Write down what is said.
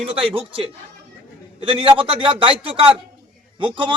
হীনতায় ভুগছে। এদের নিরাপত্তা দেওয়ার দায়িত্ব কার? মুখ্যমন্ত্রী।